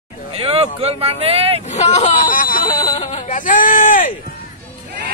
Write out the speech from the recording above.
Ayo gol maning. Kasih.